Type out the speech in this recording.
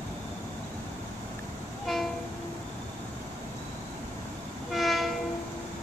(no speech)